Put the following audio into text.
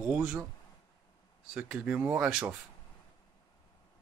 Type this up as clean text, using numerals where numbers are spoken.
Rouge, ce que le mémoire échauffe.